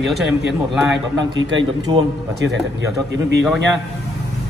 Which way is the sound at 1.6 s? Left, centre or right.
Centre.